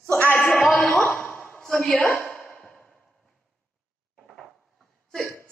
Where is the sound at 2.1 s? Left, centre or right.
Left.